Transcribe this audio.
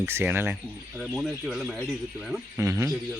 Mix ചെയ്യണല്ലേ? അതെ, മൂന്നിരട്ടി വെള്ളം ആഡ് ചെയ്തിട്ട് വേണം ചെടികൾ.